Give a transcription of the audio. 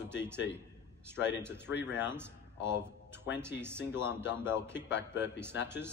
Of DT, straight into 3 rounds of 20 single arm dumbbell kickback burpee snatches.